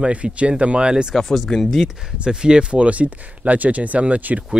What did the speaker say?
Mai eficientă, mai ales că a fost gândit să fie folosit la ceea ce înseamnă circuit.